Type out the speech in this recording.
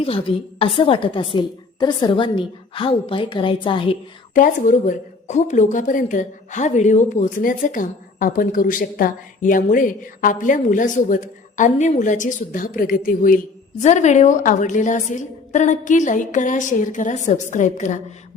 व्हावी असं वाटत असेल तर सर्वांनी हा उपाय करायचा आहे. त्याचबरोबर खूप लोकांपर्यंत हा व्हिडिओ पोहोचण्याचं काम आपण करू शकता. यामुळे आपल्या मुलासोबत अन्य मुलाची सुद्धा प्रगती होईल. जर व्हिडिओ आवडलेला असेल तर नक्की लाईक करा, शेअर करा, सबस्क्राईब करा.